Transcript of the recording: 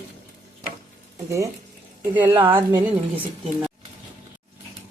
ಅದೇ ಇದೆಲ್ಲ ಆದಮೇಲೆ ನಿಮಗೆ ಸಿಗ್ತೀನಿ ನಾನು.